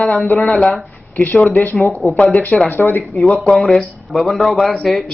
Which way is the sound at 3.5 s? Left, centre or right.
Centre.